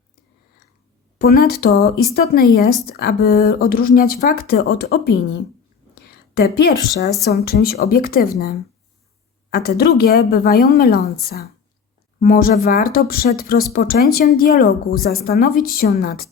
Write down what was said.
Ponadto istotne jest, aby odróżniać fakty od opinii. Te pierwsze są czymś obiektywnym, a te drugie bywają mylące. Może warto przed rozpoczęciem dialogu zastanowić się nad